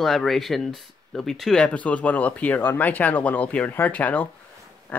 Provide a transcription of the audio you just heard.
Collaborations. There'll be two episodes. One will appear on my channel, one will appear on her channel.